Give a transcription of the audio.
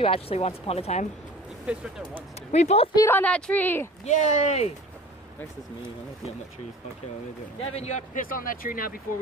You actually, once upon a time. You pissed right there once, dude. We both peed on that tree! Yay! Next is me. I'm gonna pee on that tree. Fuck yeah, let me do it. Devin, you have to piss on that tree now before